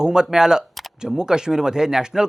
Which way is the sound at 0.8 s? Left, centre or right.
Centre.